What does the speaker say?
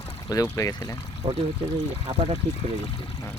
ওই যে উপরে গেছিলেন? ওটি হচ্ছে যে হাঁপাটা ঠিক করে গেছে।